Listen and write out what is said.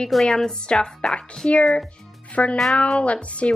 Glam stuff back here. For now, let's see